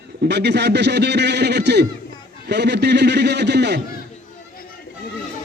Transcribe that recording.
বাকি স্যারদের সহযোগিতা কামনা করছি পরবর্তী ইভেন্ট রেডি করার জন্য।